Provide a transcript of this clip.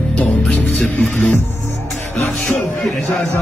طول باش نكتب مقلوب. غتشوف كي العجازة.